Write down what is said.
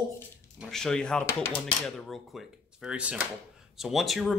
I'm going to show you how to put one together real quick. It's very simple. So once you